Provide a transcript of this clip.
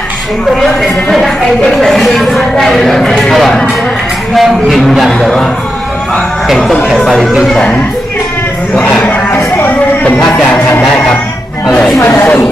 อร่อย ยืนยันเลยว่า แกงส้มไข่ปลาริวกิวของ หัวอ่าง คนภาคกลางทานได้ครับ อร่อยเข้มข้น